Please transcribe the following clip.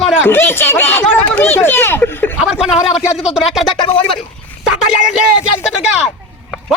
पीछे देखो, पीछे। আবার কোন হরে আবার টিয়া দিতে তো একটা দেখতে পারবো। তাড়াতাড়ি আয় রে, টিয়া দিতে।